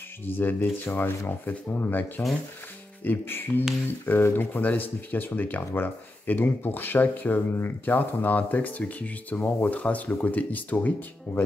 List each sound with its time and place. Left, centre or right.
0.4 s speech: left